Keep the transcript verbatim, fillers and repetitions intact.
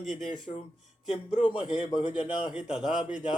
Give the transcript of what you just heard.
ഗീതേഷു Kim ബ്രൂമഹേ ബഹുജനാഹി തഥാപി.